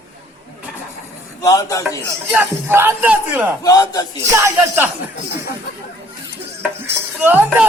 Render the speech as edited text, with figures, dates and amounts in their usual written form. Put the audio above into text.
Yes, fantastic. Fantastic. Yes, sir.